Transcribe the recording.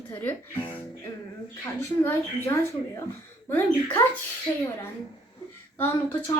Gitarı. Kardeşim gayet güzel çalıyor. Bana birkaç şey öğrendi. Daha nota.